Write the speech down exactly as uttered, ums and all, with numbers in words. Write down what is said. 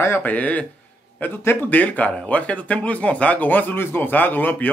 Rapaz, é, é do tempo dele, cara. Eu acho que é do tempo do Luiz Gonzaga, o antes do Luiz Gonzaga, o Lampião.